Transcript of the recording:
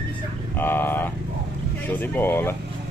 Ah, show de bola.